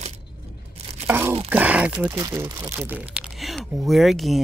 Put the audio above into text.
Oh, guys, look at this. Look at this. We're again.